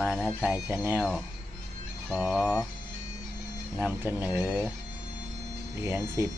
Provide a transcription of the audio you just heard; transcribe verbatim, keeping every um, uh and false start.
มานะชัยชาแนล ขอ นำเสนอ เหรียญสิบ